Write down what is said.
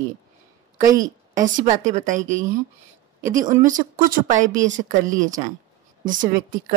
कई ऐसी बातें बताई गई हैं, यदि उनमें से कुछ उपाय भी ऐसे कर लिए जाएं जिससे व्यक्ति।